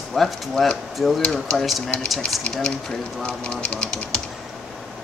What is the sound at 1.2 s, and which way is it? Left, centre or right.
Speech, centre.